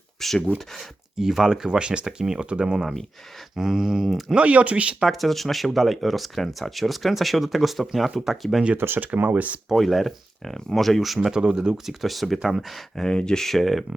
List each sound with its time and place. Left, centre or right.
0.2 s speech: centre
1.2 s speech: centre
4.4 s speech: right
5.0 s speech: centre
8.8 s speech: right
9.3 s speech: right
9.7 s speech: centre
11.3 s speech: centre
12.0 s speech: centre
13.0 s speech: left
13.4 s speech: centre